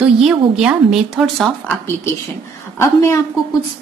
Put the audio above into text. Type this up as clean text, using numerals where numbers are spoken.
तो ये हो गया methods of application. अब मैं आपको कुछ